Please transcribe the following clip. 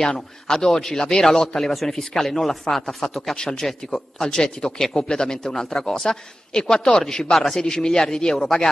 Ad oggi la vera lotta all'evasione fiscale non l'ha fatta, ha fatto caccia al gettito, che è completamente un'altra cosa, e 14-16 miliardi di euro pagati.